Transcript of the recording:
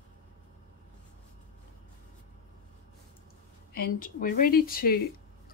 And we're ready to